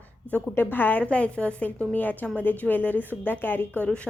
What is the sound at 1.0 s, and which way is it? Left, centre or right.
A woman's voice, centre.